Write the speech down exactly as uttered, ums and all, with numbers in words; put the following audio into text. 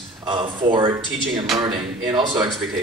uh, for teaching and learning, and also expectations.